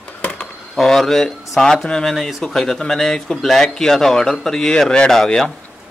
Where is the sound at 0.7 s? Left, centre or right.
Centre.